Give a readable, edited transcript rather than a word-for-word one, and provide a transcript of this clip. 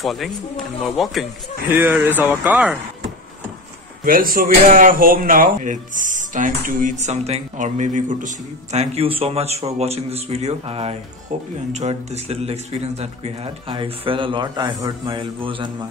Falling and more walking. Here is our car. Well, so we are home now. It's time to eat something or maybe go to sleep. Thank you so much for watching this video. I hope you enjoyed this little experience that we had. I fell a lot. I hurt my elbows and my